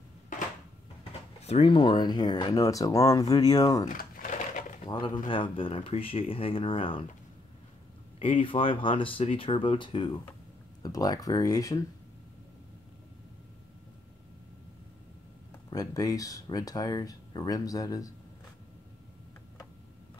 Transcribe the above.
Three more in here. I know it's a long video, and a lot of them have been. I appreciate you hanging around. 85 Honda City Turbo 2. The black variation. Red base, red tires, or rims that is.